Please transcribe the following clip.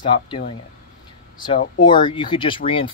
Stop doing it. So, or you could just reinforce.